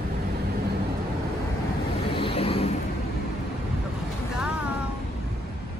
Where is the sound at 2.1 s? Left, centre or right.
Left.